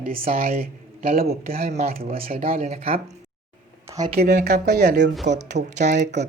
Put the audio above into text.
ดีไซน์และระบบที่ให้มาถือว่าใช้ได้เลยนะครับ ท้ายคลิปนี้นะครับก็อย่าลืมกดถูกใจกด